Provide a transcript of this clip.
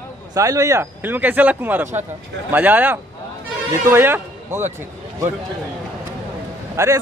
साहिल भैया, फिल्म कैसे लगा कुमार? अच्छा था। मजा आया? जीतू भैया? बहुत अच्छी, गुड। अरे।